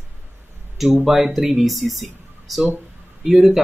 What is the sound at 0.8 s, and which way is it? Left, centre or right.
A man's voice, centre.